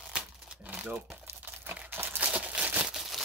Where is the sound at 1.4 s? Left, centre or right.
Right.